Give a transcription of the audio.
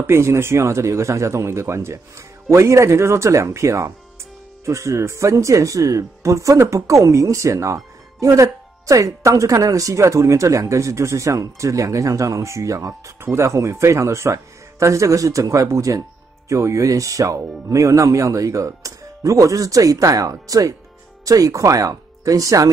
变形的需要呢，这里有个上下动的一个关节。唯一来讲就是说这两片啊，就是分件是不分的不够明显啊，因为在当时看的那个 CGI 图里面，这两根是就是像这两根像蟑螂须一样啊，涂在后面非常的帅。但是这个是整块部件就有点小，没有那么样的一个。如果就是这一带啊，这一块啊，跟下面。